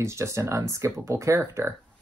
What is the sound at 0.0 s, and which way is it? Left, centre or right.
Speech, right.